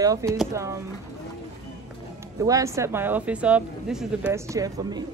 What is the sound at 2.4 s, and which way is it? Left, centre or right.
Speech, centre.